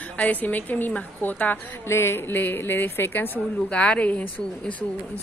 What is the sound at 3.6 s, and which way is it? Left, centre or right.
Speech, centre.